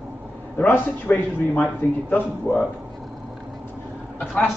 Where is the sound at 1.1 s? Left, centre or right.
Left.